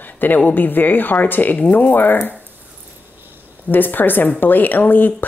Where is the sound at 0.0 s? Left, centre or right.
Left.